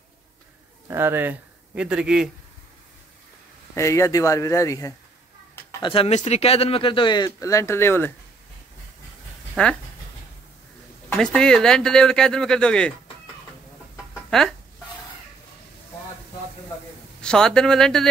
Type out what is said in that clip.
अरे इधर की यह दीवार भी रह रही है। अच्छा मिस्त्री कै दिन में कर दोगे लेंटर लेवल? हैं मिस्त्री, लेंटर लेवल कै दिन में कर दोगे? हैं? 7 दिन में लेंटर।